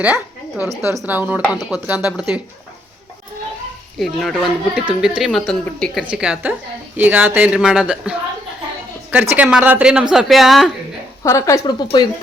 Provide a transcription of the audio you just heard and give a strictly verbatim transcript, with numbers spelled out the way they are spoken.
ತೋರ್ಸ್ ತೋರ್ಸ್ ನಾವು ನೋಡ್ಕೊಂತ ಕುತ್ಕೊಂಡ ಬಿಡ್ತೀವಿ. ಇಲ್ಲಿ ನೋಡ್ರಿ, ಒಂದು ಬುಟ್ಟಿ ತುಂಬಿತ್ರಿ, ಮತ್ತೊಂದು ಬುಟ್ಟಿ ಕರ್ಚಿಕಾಯಿ ಆತ. ಈಗ ಆತ ಏನ್ರಿ ಮಾಡೋದು? ಕರ್ಚಿಕಾಯಿ ಮಾಡ್ದಾತ್ರಿ ನಮ್ಮ ಸೊಪ್ಯ. ಹೊರಗೆ ಕಳಿಸ್ಬಿಡು ಪುಪ್ಪ ಇದು.